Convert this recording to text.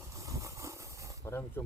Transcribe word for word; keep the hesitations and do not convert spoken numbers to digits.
바람이 좀.